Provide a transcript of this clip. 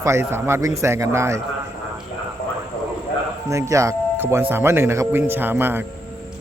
ไฟสามารถวิ่งแซงกันได้ เนื่องจากขบวน301นะครับ วิ่งช้ามาก